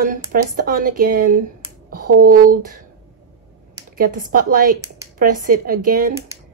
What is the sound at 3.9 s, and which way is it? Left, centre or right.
A woman's voice, right.